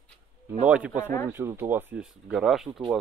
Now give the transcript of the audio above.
Давайте посмотрим, что тут у вас есть. Гараж тут у вас.